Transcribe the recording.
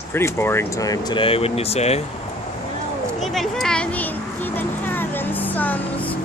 Pretty boring time today, wouldn't you say? No. We've been having some.